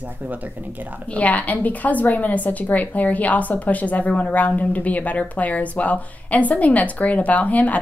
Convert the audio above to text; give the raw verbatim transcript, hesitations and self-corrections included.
Exactly what they're gonna get out of him. Yeah, and because Raymond is such a great player, he also pushes everyone around him to be a better player as well. And something that's great about him, at